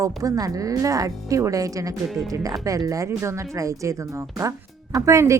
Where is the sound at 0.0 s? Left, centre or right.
Right.